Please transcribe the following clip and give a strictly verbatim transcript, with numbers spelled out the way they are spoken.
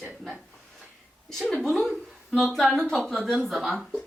İşletme. Şimdi bunun notlarını topladığım zaman.